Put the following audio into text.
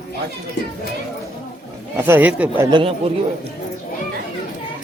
असं हेच लग्न पोरगी.